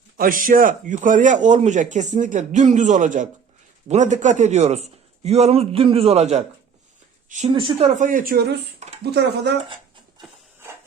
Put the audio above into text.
Aşağı yukarıya olmayacak. Kesinlikle dümdüz olacak. Buna dikkat ediyoruz. Yolumuz dümdüz olacak. Şimdi şu tarafa geçiyoruz. Bu tarafa da.